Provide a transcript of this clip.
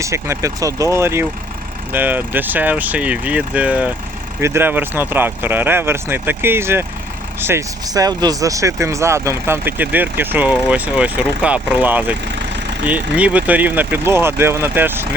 Як на 500 доларів дешевший від реверсного трактора. Реверсний такий же, ще й з псевдо зашитим задом. Там такі дирки, що ось ось рука пролазить. І нібито рівна підлога, де вона теж.